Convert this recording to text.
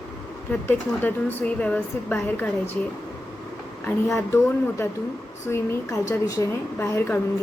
प्रत्येक मोत्यातून सुई व्यवस्थित बाहेर काढायची आहे आणि ह्या दोन मोत्यातून सुई मी खालच्या दिशेने बाहेर काढून घेते.